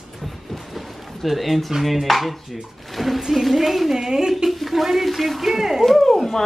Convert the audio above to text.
What did Auntie Nene get you? Auntie Nene, what did you get? Oh my.